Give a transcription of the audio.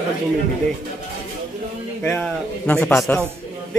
Pag bumibili. Kaya Ng may sapatos? discount. Hindi,